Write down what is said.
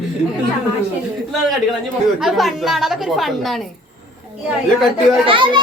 അത് ഫണ്ണാണ്, അതൊക്കെ ഒരു ഫണ്ണാണ്. ഇത് കട്ട് ചെയ്താ.